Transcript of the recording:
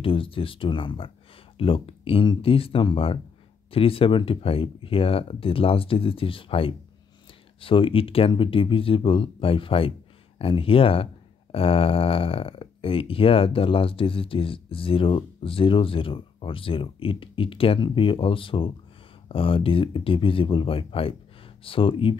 Reduce these two number. Look, in this number 375, here the last digit is 5, so it can be divisible by 5, and here the last digit is 0 0 0 or 0. It can be also divisible by 5. So if